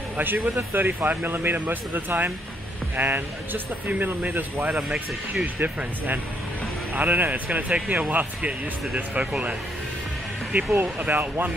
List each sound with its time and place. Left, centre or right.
0.2 s speech: right
4.7 s speech: right
6.9 s speech: right
10.5 s speech: right